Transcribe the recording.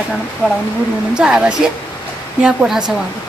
पढाउने गुरु हुनुहुन्छ आवासीय, यहाँ कोठा छ उहाँको।